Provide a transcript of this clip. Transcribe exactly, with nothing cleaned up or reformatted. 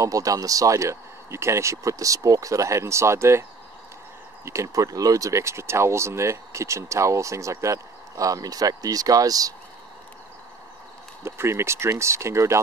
Down the side here, you can actually put the spork that I had inside there. You can put loads of extra towels in there, kitchen towels, things like that. Um, in fact, these guys, the pre-mixed drinks can go down.